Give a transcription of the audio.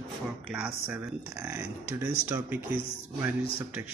For class 7th, and today's topic is binary subtraction.